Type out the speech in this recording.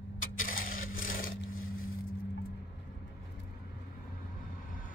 (no speech)